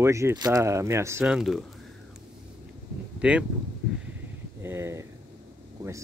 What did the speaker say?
Hoje está ameaçando um tempo, começando.